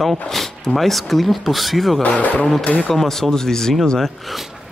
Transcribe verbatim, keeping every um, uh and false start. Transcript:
O mais clean possível, galera, pra não ter reclamação dos vizinhos, né?